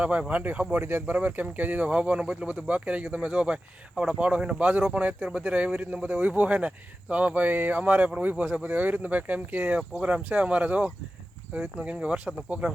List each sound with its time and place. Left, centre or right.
0.0 s speech: right